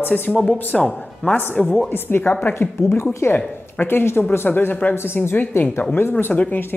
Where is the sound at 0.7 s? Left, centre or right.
Centre.